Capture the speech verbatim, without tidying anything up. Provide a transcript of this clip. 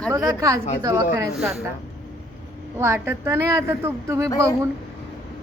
बघा खाजगी दवाखान्यात जाता वाटत तर नाही आता तु- तुम्ही बघून.